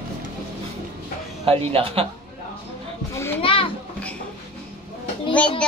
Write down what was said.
Halina ka. Halina. With